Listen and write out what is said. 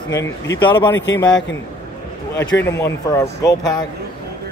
And then he thought about it, he came back, and I traded him one for our gold pack.